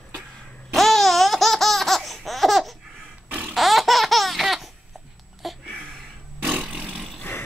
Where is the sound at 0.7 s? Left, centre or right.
Centre.